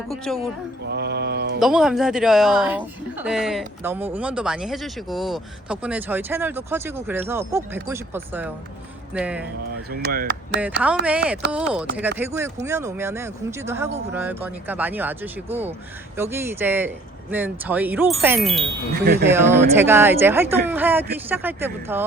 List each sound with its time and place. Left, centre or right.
0.1 s speech: centre
0.9 s a sound: right
1.5 s speech: centre
9.9 s speech: right
11.0 s speech: centre
18.9 s a sound: right
19.2 s speech: centre